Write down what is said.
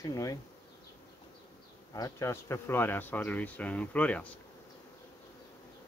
Și noi această floare a soarelui să înflorească.